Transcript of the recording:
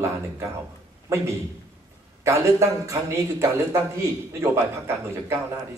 ลา19ไม่มี การเลือกตั้งครั้งนี้คือการเลือกตั้งที่นโยบายพรรคการเมืองจะก้าวหน้าที่